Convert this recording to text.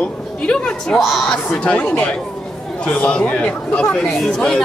色が違う。わあ、すごいね。 Too long, yeah. すごい。